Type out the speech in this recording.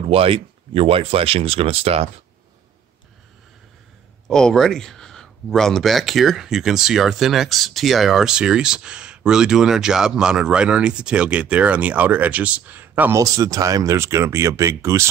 White, your white flashing is going to stop. Alrighty, around the back here, you can see our ThinX TIR series really doing their job, mounted right underneath the tailgate there on the outer edges. Now, most of the time, there's going to be a big goose.